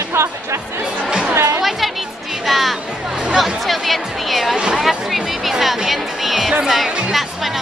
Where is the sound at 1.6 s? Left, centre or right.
Centre.